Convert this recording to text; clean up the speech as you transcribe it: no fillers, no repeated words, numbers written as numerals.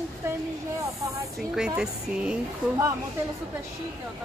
PMG, ó, forradinho, 55. Ó, modelo super chique, ó.